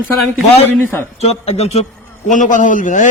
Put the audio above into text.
Sir আমি কিছু করিনি স্যার। চুপ, একদম চুপ, কোনো কথা বলবি না।